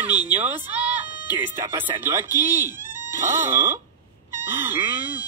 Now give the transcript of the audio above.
Niños, ¿qué está pasando aquí? ¿Ah?